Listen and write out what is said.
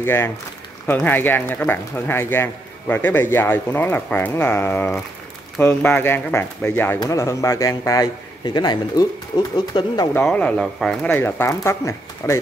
Gang, hơn 2 gang nha các bạn, hơn 2 gang. Và cái bề dài của nó là khoảng là hơn 3 gang các bạn, bề dài của nó là hơn 3 gang tay. Thì cái này mình ước tính đâu đó là khoảng ở đây là 8 tấc nè, ở đây.